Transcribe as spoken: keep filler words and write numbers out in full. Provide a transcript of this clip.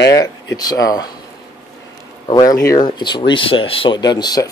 That it's uh, around here, it's recessed so it doesn't set.